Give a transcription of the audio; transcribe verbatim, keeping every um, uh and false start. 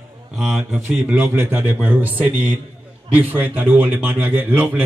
And the film love letter them were sending different and the only man we get love letter.